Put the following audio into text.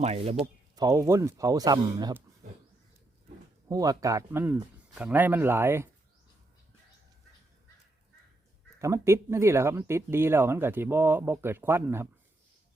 ใหม่ระบบเผาวนเผาซ้ำนะครับ หูอากาศมันข้างในมันหลาย ถ้ามันติดนั่นที่แหละครับ มันติดดีแล้วมันก็ที่บ่เกิดควันนะครับ